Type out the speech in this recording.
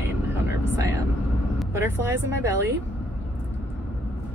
How nervous I am. Butterflies in my belly.